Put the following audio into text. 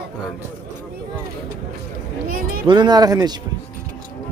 Bo'ldi. Buni narxi nechi pul?